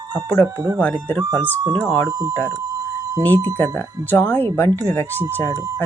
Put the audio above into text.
అప్పుడప్పుడు వారిద్దరూ కలుసుకుని ఆడుకుంటారు. నీతి కథ: జాయ్ బంటిని రక్షించాడు.